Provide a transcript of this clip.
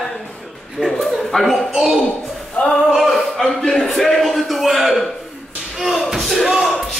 No. I will. Oh! Oh! I'm getting tangled in the web! Oh, shit!